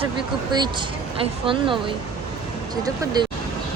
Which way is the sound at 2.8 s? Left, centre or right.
Centre.